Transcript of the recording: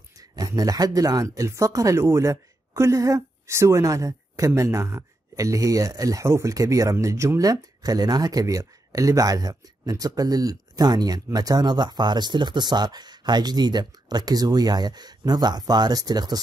إحنا لحد الآن الفقرة الأولى كلها سوينا لها، كملناها، اللي هي الحروف الكبيرة من الجملة خليناها كبير. اللي بعدها ننتقل ثانيا، متى نضع فارسة الاختصار؟ هاي جديدة، ركزوا وياي. نضع فارسة الاختصار.